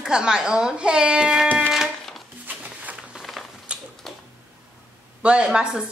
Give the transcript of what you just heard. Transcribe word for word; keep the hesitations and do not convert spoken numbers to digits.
Cut my own hair. But my sister.